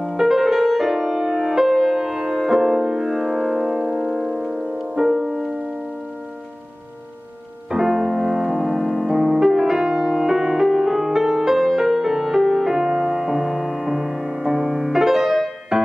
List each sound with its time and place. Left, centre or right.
0.2 s music: centre
4.0 s music: right
5.0 s music: centre
7.7 s music: centre